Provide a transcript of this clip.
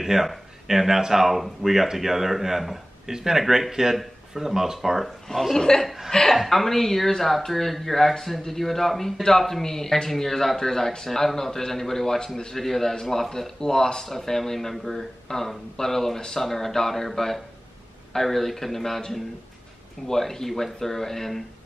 Him. And that's how we got together, and he's been a great kid for the most part also. How many years after your accident did you adopt me? He adopted me 19 years after his accident. I don't know if there's anybody watching this video that has lost a family member, let alone a son or a daughter, but I really couldn't imagine what he went through, and